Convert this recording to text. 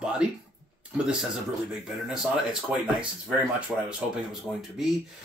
Body, but this has a really big bitterness on it. It's quite nice. It's very much what I was hoping it was going to be.